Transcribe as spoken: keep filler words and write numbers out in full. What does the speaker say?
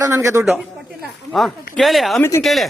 ನನಗೆ ದುಡ್ಡು. ಹಾ, ಕೇಳಿ, ಅಮಿತ್ನ ಕೇಳಿ.